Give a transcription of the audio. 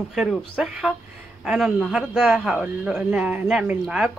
بخير وبصحة. أنا النهاردة هقول نعمل معاكم.